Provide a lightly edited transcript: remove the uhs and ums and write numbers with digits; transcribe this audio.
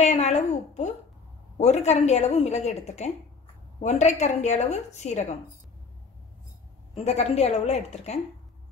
தேவையான அளவு உப்பு, ஒரு கரண்டி அளவு மிளகு எடுத்துக்கேன், 1.5 கரண்டி அளவு சீரகம், இந்த கரண்டி அளவில் எடுத்திருக்கேன்.